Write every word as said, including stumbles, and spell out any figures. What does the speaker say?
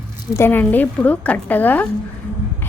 అంతేనండి. ఇప్పుడు కరెక్ట్గా.